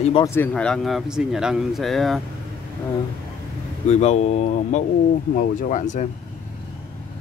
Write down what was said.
Inbox riêng Hải Đăng Fishing, Hải Đăng sẽ gửi mẫu màu cho bạn xem.